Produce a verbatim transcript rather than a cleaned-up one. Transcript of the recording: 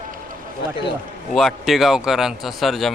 वाटेगावकरांचा Sarja.